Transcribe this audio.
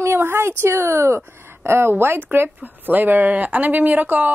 Yum Hi-Chew White Grape Flavor. Anna Miroko.